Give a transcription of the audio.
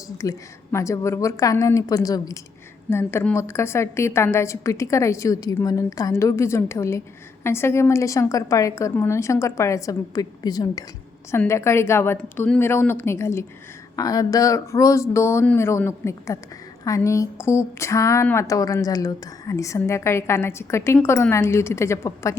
सुचले. माझ्याबरोबर कानाने पण झोप घेतली. नंतर मोदकासाठी तांदळाची पिठी करायची होती म्हणून तांदूळ भिजून ठेवले आणि सगळे म्हणले शंकरपाळे कर, म्हणून शंकरपाळ्याचं पीठ भिजून ठेवलं. संध्याकाळी गावातून मिरवणूक निघाली. दररोज 2 मिरवणूक निघतात आणि खूप छान वातावरण झालं होतं. आणि संध्याकाळी कानाची कटिंग करून आणली होती त्याच्या पप्पांनी.